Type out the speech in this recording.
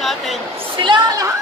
Natin. Sila lahat!